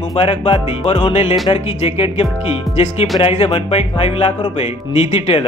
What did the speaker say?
मुबारकबाद दी और उन्हें लेदर की जैकेट गिफ्ट की, जिसकी प्राइस है 1.5 लाख रुपए। नीति टेलर।